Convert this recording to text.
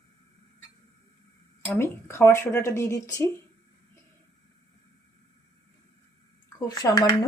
আমি খাওয়ার সোডাটা দিয়ে দিচ্ছি, খুব সামান্য।